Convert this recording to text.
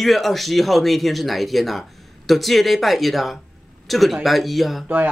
1月21号那一天是哪一天啊？就这个礼拜一啊，这个礼拜一啊。对。